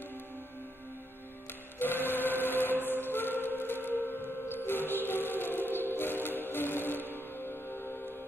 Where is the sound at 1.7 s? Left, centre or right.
Left.